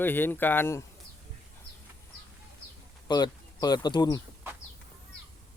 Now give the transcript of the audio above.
ยเห็นการ เปิดประทุน